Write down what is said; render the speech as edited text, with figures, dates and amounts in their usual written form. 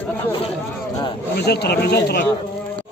مازال تراب، مازال تراب.